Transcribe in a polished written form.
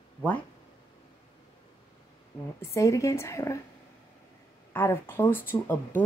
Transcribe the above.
What? Say it again, Tyra. Out of close to a